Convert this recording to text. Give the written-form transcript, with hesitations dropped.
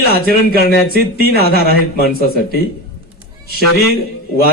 आचरण करण्याचे तीन आधार आहेत माणसासाठी: शरीर.